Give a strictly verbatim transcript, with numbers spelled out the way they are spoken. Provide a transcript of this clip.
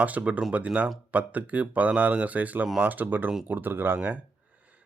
Master bedroom பார்த்தீங்கன்னா பத்துக்கு பதினாறுங்க சைஸில் மாஸ்டர் பெட்ரூம் கொடுத்துருக்குறாங்க.